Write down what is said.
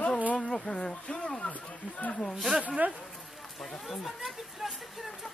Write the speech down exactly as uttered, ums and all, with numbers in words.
Neresinden?